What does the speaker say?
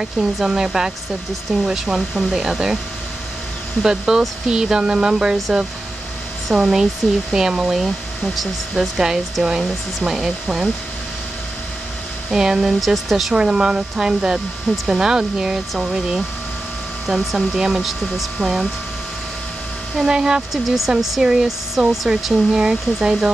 Markings on their backs that distinguish one from the other. But both feed on the members of Solanaceae family, which is this guy is doing. This is my eggplant. And in just a short amount of time that it's been out here, it's already done some damage to this plant. And I have to do some serious soul searching here because I